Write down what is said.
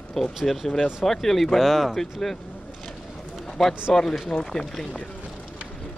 Tu observi ce vrea să facă, el e bandit, uite-le. Bate soarele și nu-l putem prinde.